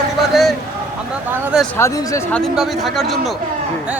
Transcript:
প্রতিবাদে আমরা বাংলাদেশ স্বাধীন, সে স্বাধীনভাবেই থাকার জন্য, হ্যাঁ।